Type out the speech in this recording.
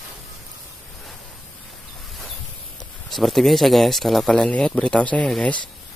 Seperti biasa guys, kalau kalian lihat beritahu saya guys.